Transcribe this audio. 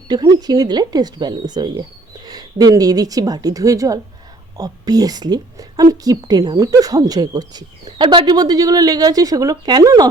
একটুখানি চিনি দিলে টেস্ট ব্যালেন্স হয়ে যায়। দেন দিয়ে দিচ্ছি বাটি ধুয়ে জল। অবভিয়াসলি আমি কিপটে না, আমি একটু সঞ্চয় করছি। আর বাটির মধ্যে যেগুলো লেগে আছে সেগুলো কেন নষ্ট